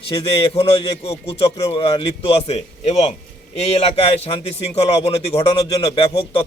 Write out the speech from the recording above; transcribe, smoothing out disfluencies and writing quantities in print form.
সে যে এখনও যে কুচক্রে লিপ্ত আছে এবং এই এলাকায় শান্তি শৃঙ্খলা অবনতি ঘটানোর জন্য ব্যাপক।